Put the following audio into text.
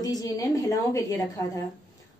जी ने महिलाओं के लिए रखा था।